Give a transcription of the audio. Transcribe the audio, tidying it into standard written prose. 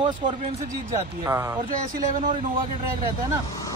Scorpion से जीत जाती है। और जो S11 और इनोवा के ट्रैक रहता है ना,